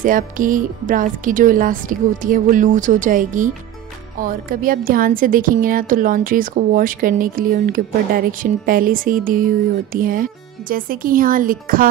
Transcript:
से आपकी ब्रास की जो इलास्टिक होती है वो लूज़ हो जाएगी। और कभी आप ध्यान से देखेंगे ना तो लॉन्जरीज़ को वॉश करने के लिए उनके ऊपर डायरेक्शन पहले से ही दी हुई होती है, जैसे कि यहाँ लिखा।